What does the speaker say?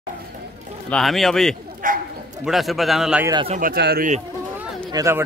ल हामी अब बुढा सुब्बा जान लागिरहेको छौँ। बच्चाहरू यतापट्टि।